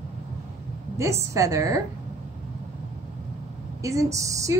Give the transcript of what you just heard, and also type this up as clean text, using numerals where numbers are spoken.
This feather isn't